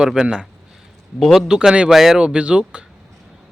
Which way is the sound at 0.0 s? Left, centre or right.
Centre.